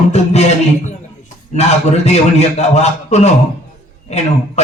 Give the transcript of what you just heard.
ఉంటుంది అని నా గురుదేవుని యొక్క వాక్కును నేను.